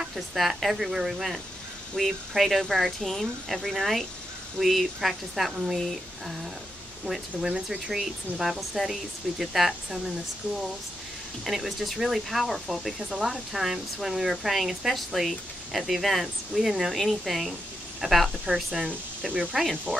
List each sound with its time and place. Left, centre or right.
0.0 s speech: centre
7.1 s speech: centre
11.4 s speech: centre
19.9 s speech: right